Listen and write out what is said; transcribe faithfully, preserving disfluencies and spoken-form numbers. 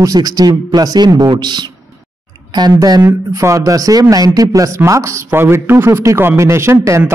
sixty plus in boards. And then for the same ninety plus marks for with two fifty combination, ten.